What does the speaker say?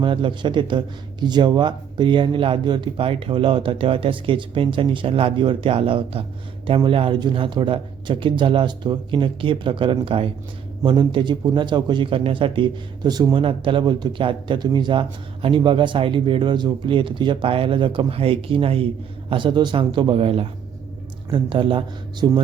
मनात लक्षात येतं की जेव्हा प्रियाने लादीवरती पाय ठेवला होता तेव्हा त्या स्केच पेनचा निशाण लादीवरती आला होता. त्यामुळे अर्जुन हा थोडा चकित झाला असतो की नक्की हे प्रकरण काय, म्हणून त्याची पुन्हा चौकशी करण्यासाठी तो सुमन आत्याला बोलतो की आत्या तुम्ही जा आणि बघा सायली बेडवर झोपली आहे तर तिच्या पायाला जखम आहे की नाही, असं तो सांगतो बघायला. नंतरला सुमन.